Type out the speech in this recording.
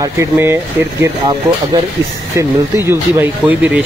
Market में इर्द गिर्द आपको अगर इससे मिलती जुलती भाई कोई भी।